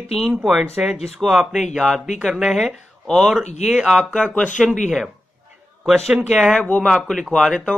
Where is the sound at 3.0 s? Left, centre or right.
Centre.